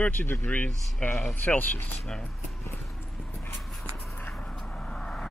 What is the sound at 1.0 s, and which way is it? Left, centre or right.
Speech, left.